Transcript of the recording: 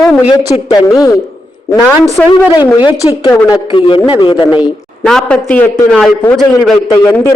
முயற்சித்த நீ நான் சொல்வதை முயற்சிக்க உனக்கு என்ன வேதனை? 48 நாள் பூஜையில் வைத்த.